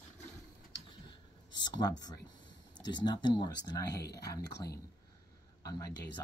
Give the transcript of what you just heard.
Scrub free. There's nothing worse than I hate having to clean on my days off.